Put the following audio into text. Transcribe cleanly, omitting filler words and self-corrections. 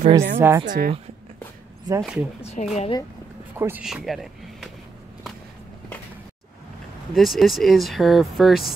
Versus Xatu. Xatu. Should I get it? Of course you should get it. This is her first.